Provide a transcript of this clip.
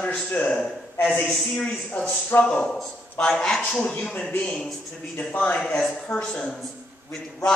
Understood as a series of struggles by actual human beings to be defined as persons with rights.